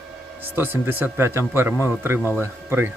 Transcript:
175 ампер ми отримали при